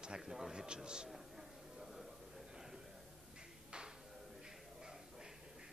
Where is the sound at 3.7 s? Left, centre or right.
Right.